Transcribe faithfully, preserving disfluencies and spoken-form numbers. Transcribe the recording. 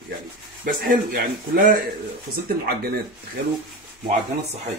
يعني، بس حلو يعني، كلها فصيلة المعجنات، تخيلوا معجنات صحية.